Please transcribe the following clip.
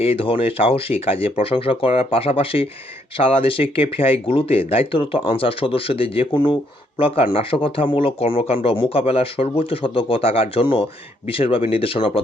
এই ধরনের সাহসী কাজে প্রশংসা করার পাশাপাশি সারা দেশে কেপিআইগুলোতে দায়িত্বরত আনসার সদস্যদের যে কোনো প্রকার নাশকতামূলক কর্মকাণ্ড মোকাবেলার সর্বোচ্চ সতর্ক থাকার জন্য বিশেষভাবে নির্দেশনা।